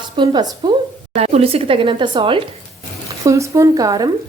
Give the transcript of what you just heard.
Spoon పసుపు, పులుసుకి తగినంత salt, full spoon కారం.